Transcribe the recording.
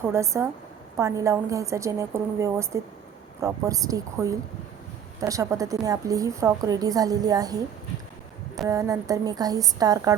थोडंसं पाणी लावून घ्यायचं, जेणेकरून व्यवस्थित प्रॉपर स्टिक होईल. तर अशा पद्धतीने आपली ही फ्रॉक रेडी झालेली आहे. तर नंतर मी काही स्टार काढून.